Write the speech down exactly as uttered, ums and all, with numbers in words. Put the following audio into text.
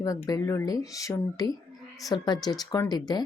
ಇವಾಗ ಬೆಳ್ಳುಳ್ಳಿ, ಶುಂಠಿ ಸ್ವಲ್ಪ ಜಜ್ಕೊಂಡಿದ್ದೆ.